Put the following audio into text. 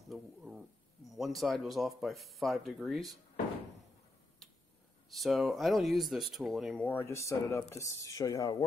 The one side was off by 5 degrees. So I don't use this tool anymore. I just set it up to show you how it works.